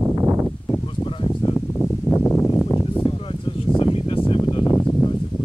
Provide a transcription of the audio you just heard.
Розбираємося. Ну, хоч розібратися самі для себе навіть розібратися.